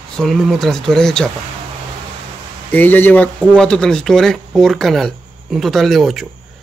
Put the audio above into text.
Son los mismos transistores de chapa. Ella lleva 4 transistores por canal, un total de 8.